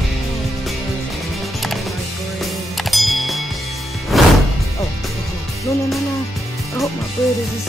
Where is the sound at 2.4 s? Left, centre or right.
Centre.